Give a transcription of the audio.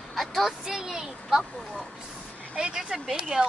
I don't see any buffaloes. Hey, there's a big elk.